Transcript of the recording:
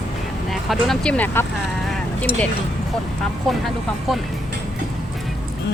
นะขอดูน้ำจิ้มหน่อยครับ ค่ะ จิ้มเด็ดข้นความข้นฮะดูความข้น